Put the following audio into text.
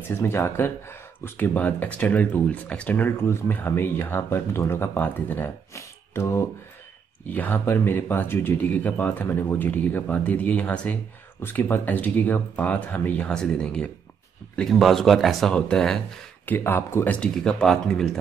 में जाकर उसके बाद एक्सटर्नल टूल्स में हमें यहाँ पर दोनों का पाथ दे देना है। तो यहाँ पर मेरे पास जो JDK का पाथ है मैंने वो JDK का पाथ दे दिया यहाँ से। उसके बाद SDK का पाथ हमें यहाँ से दे देंगे। लेकिन बाज़ औक़ात ऐसा होता है कि आपको SDK का पाथ नहीं मिलता।